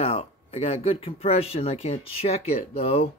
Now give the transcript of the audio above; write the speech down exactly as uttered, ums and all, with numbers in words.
Out. I got good compression. I can't check it though.